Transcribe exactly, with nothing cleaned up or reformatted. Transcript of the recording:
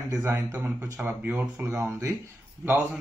Design తో మనకు చాలా బ్యూటిఫుల్ గా ఉంది. బ్లౌజ్.